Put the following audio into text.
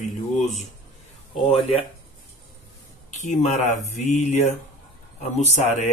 Maravilhoso. Olha que maravilha a mussarela.